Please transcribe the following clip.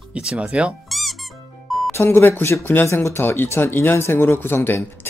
잊지 마세요. 1999년생부터 2002년생으로 구성된